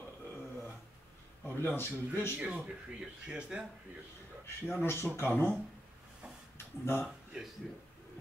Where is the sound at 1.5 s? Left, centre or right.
Left.